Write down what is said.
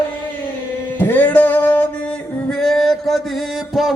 फेडोनी विवेक दीप.